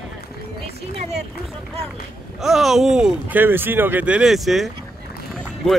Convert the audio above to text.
Vecina de Ruso Carlos. Ah, qué vecino que tenés, ¿eh? Bueno.